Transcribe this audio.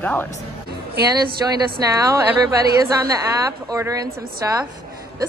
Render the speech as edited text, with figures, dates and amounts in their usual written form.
Ann has joined us now. Everybody is on the app ordering some stuff. This